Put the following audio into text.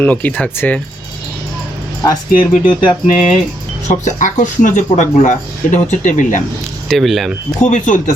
কি থাকছে? আজকের ভিডিওতে আপনি সবচেয়ে আকর্ষণীয় যে প্রোডাক্টগুলো, এটা হচ্ছে table lamp. Table lamp খুবই চলতেছে।